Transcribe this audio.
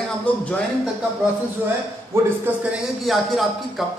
हम लोग ज्वाइनिंग तक का प्रोसेस जो है वो डिस्कस करेंगे कि आखिर आपकी कब